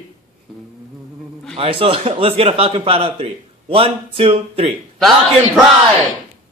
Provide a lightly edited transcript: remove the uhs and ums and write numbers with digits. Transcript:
Alright, so let's get a Falcon Pride on 3. 1, 2, 3. Falcon Pride!